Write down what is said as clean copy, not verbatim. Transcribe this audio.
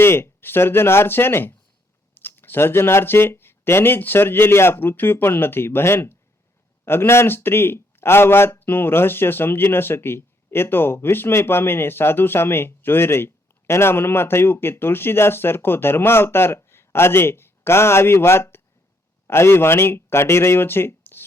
તે સર્જનહાર છે ને? સર્જનહાર છે તેની જ સર્જેલી આ પૃથ્વી પણ નથી, બહેન. અજ્ઞાન સ્ત્રી આ વાતનું રહસ્ય સમજી ન શકી. એ તો વિસ્મય પામીને સાધુ સામે જોઈ રહી. એના મનમાં થયું કે તુલસીદાસ સરખો ધર્માવતાર આજે કાં આવી વાત, આવી વાણી કાઢી રહ્યો છે?